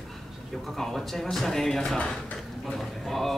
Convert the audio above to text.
4日間終わっちゃいましたね、皆さん。あ。